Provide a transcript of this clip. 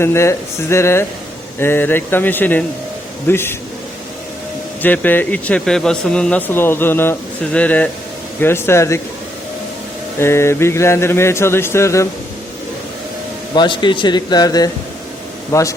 Sizlere reklam işinin dış cephe, iç cephe basımının nasıl olduğunu sizlere gösterdik. Bilgilendirmeye çalıştırdım. Başka içeriklerde, başka